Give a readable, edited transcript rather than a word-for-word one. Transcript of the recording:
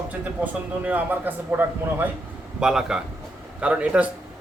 সবচেয়ে পছন্দনীয় আমার কাছে প্রোডাক্ট মনে হয় বালাকা, কারণ এটা।